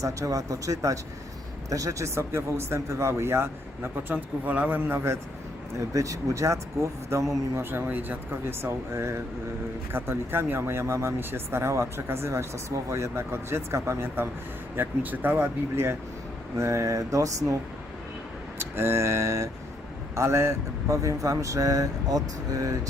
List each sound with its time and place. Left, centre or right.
0.0 s speech: right
4.1 s speech: right
4.8 s speech: right
5.9 s speech: right
7.5 s speech: right
8.9 s speech: right
14.8 s speech: right
15.7 s speech: right
18.6 s speech: right